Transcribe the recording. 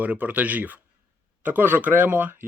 Репортажів. Також окремо.